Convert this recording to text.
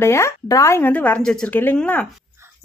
Drawing வந்து வரைஞ்சி வச்சிருக்கேன் இல்லைங்களா?